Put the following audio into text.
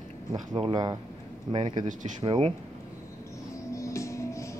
נחזור ל main כדי שתשמעו.